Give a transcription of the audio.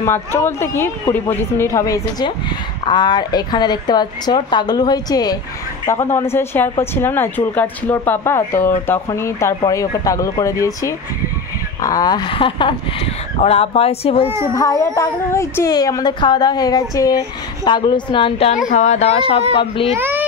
মাত্র বলতে কি 20-25 মিনিট হবে এসেছে। আর এখানে দেখতে পাচ্ছ টাগলু হয়েছে। তখন তোমাদের সাথে শেয়ার করছিলাম না, চুল কাটছিল ওর পাপা, তো তখনই তারপরেই ওকে টাগলু করে দিয়েছি। আর ওর আপা এসে বলছে ভাইয়া টাগলু হয়েছে, আমাদের খাওয়া দাওয়া হয়ে গেছে, টাগলু স্নান টান খাওয়া দাওয়া সব কমপ্লিট।